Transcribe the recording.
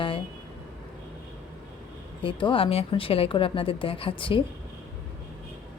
এই তো আমি এখন সেলাই করে আপনাদের দেখাচ্ছি।